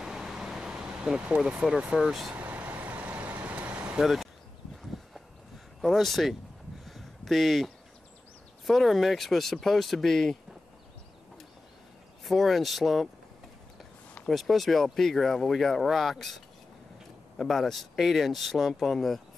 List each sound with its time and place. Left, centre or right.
0.0 s vehicle: centre
2.0 s speech: centre
2.3 s vehicle: right
4.0 s speech: centre
5.8 s speech: centre
6.9 s a sound: centre
8.6 s speech: centre
12.3 s speech: centre
14.3 s speech: centre
17.4 s speech: centre